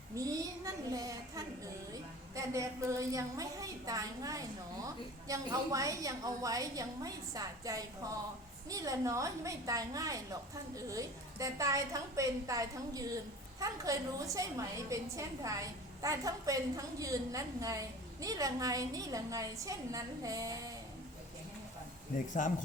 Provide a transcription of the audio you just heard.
มีนั่นแลท่านเอ๋ย แต่แดกเลยยังไม่ให้ตายง่ายหนอ ยังเอาไว้ยังเอาไว้ยังไม่สะใจพอ นี่แหละหนอไม่ตายง่ายหรอกท่านเอ๋ย แต่ตายทั้งเป็นตายทั้งยืน ท่านเคยรู้ใช่ไหมเป็นเช่นไร ตายทั้งเป็นทั้งยืนนั่นไง นี่แหละไงนี่แหละไง เช่นนั้นแล เด็กสาม